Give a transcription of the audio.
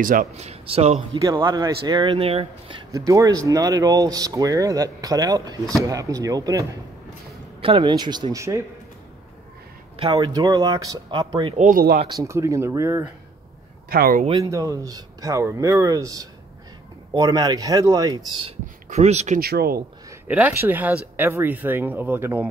Up. So you get a lot of nice air in there. The door is not at all square, that cutout. You see what happens when you open it. Kind of an interesting shape. Power door locks operate all the locks, including in the rear. Power windows, power mirrors, automatic headlights, cruise control. It actually has everything of like a normal